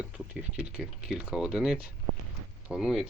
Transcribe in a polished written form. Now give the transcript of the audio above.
Тут їх тільки кілька одиниць. Планується.